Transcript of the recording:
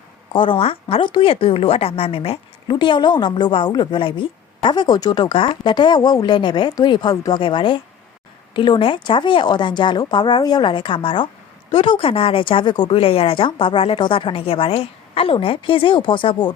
ကော်ဒွန်ကငါတို့သူ့ရဲ့သွေးကိုလိုအပ်တာမှန်ပေမဲ့လူတယောက်လုံးအောင်တော့မလိုပါဘူးလို့ပြောလိုက်ပြီးဂျာဗစ်ကိုကြိုးတုပ်ကလက်ထဲကဝက်အူလဲနဲ့ပဲသွေးတွေဖောက်ယူသွားခဲ့ပါတယ်။ဒီလိုနဲ့ဂျာဗစ်ရဲ့အော်တန်ကြားလို့ဘာဘရာတို့ရောက်လာတဲ့ခါမှာတော့သွေးထုတ်ခံထားရတဲ့ဂျာဗစ်ကိုတွေးလိုက်ရတာကြောင့်ဘာဘရာလည်းဒေါသထွက်နေခဲ့ပါတယ်။အဲ့လိုနဲ့ဖြည့်စည်းကိုဖော်ဆက်ဖို့။